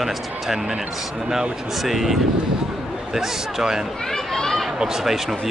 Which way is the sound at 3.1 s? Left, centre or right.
Centre.